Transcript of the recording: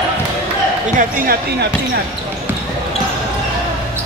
Ingat, ingat, ingat, ingat.